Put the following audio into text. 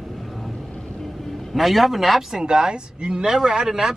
Now you have an absent, guys. You never had an absent.